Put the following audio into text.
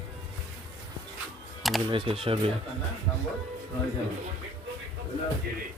এগুলো হচ্ছে সবই।